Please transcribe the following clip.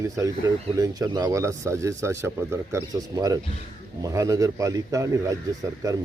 आणि सावित्रीबाई फुलेंच्या नावाला साजेसं अशा प्रकारचं स्मारक महानगरपालिका आणि राज्य सरकार.